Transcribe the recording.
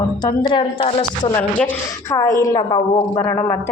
ತೊಂದರೆ ಅಂತ ಅನ್ನಿಸ್ತು ನನಗೆ. ಹಾಂ, ಇಲ್ಲ ಬಾ, ಹೋಗಿ ಬರೋಣ ಮತ್ತೆ.